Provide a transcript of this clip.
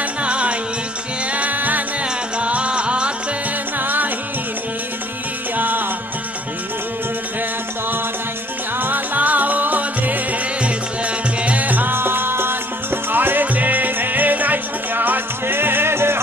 नहीं चैन रात नहीं नींदिया, भूख तो नैया लाओ देश के हाथ। अरे चैन नैया चैन।